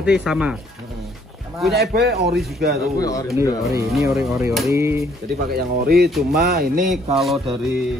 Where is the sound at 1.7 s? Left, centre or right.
Right.